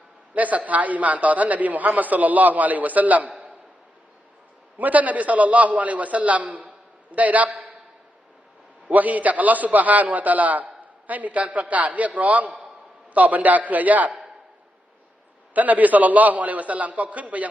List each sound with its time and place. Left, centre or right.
0.3 s a man's voice: right
4.8 s a man's voice: right
8.9 s a man's voice: right
14.1 s a sound: centre
15.5 s a man's voice: right